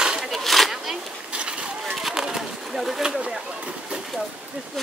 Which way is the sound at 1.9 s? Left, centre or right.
Centre.